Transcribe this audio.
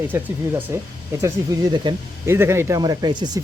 HRC fuse আছে। HRC ফিউজে দেখেন, এই দেখেন, এটা আমার একটা এইচএসসি।